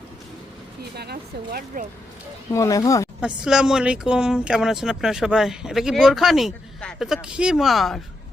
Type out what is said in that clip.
কি বানাচ্ছে, ওয়ার্ডরোব মনে হয়। আসসালামু আলাইকুম, কেমন আছেন আপনারা সবাই? এটা কি বোরখানি? এটা তো খিমার।